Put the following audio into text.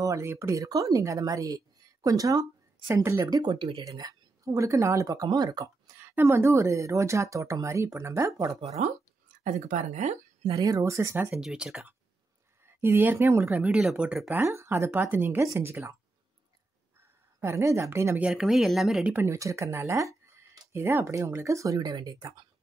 அல்லது எப்படி இருக்கோ நீங்கள் அந்த மாதிரி கொஞ்சம் சென்டரில் எப்படி கொட்டி விட்டுடுங்க. உங்களுக்கு 4 பக்கமும் இருக்கும். நம்ம வந்து ஒரு ரோஜா தோட்டம் மாதிரி இப்போ நம்ம போட போகிறோம். அதுக்கு பாருங்கள், நிறைய ரோசஸ் நான் செஞ்சு வச்சுருக்கேன். இது ஏற்கனவே உங்களுக்கு நான் வீடியோவில் போட்டிருப்பேன், அதை பார்த்து நீங்கள் செஞ்சுக்கலாம். பாருங்கள், இது அப்படியே நம்ம ஏற்கனவே எல்லாமே ரெடி பண்ணி வச்சுருக்கறனால இதை அப்படியே உங்களுக்கு சொருவிட வேண்டியது தான்.